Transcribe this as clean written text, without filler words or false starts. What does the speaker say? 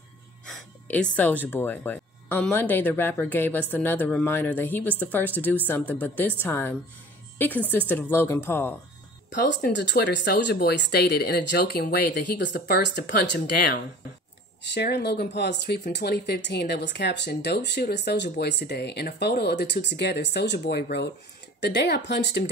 It's Soulja Boy. On Monday, the rapper gave us another reminder that he was the first to do something, but this time, it consisted of Logan Paul. Posting to Twitter, Soulja Boy stated in a joking way that he was the first to punch him down. Sharing Logan Paul's tweet from 2015 that was captioned, "Dope shooter Soulja Boy today," and a photo of the two together, Soulja Boy wrote, "The day I punched him